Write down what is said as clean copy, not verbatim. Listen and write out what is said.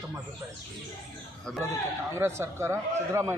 ತಮ್ಮ ಅಭಿಪ್ರಾಯ? ಅದಕ್ಕೆ ಕಾಂಗ್ರೆಸ್ ಸರ್ಕಾರ ಸಿದ್ದರಾಮಯ್ಯ.